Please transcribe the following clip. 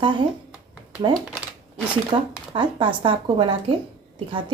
है। मैं इसी का आज पास्ता आपको बना के दिखाती।